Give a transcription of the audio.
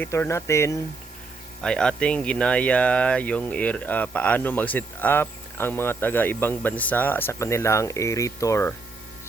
Aerator natin ay ating ginaya yung paano mag-set up ang mga taga ibang bansa sa kanilang aerator.